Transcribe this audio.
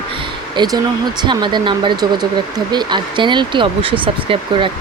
এই জন্য হচ্ছে আমাদের নাম্বারে যোগাযোগ রাখতে হবে, আর চ্যানেলটি অবশ্যই সাবস্ক্রাইব করে রাখতে।